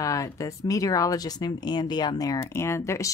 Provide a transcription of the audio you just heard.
this meteorologist named Andy on there, and